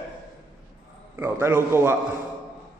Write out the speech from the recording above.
樓底好高啊！